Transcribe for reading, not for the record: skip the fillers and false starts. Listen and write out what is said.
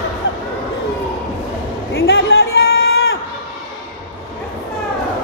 ¡Venga, Gloria!